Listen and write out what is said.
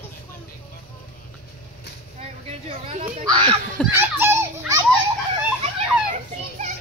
All right, we're gonna do a run up.